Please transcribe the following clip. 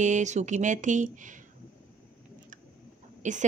ये सूखी मेथी। इससे।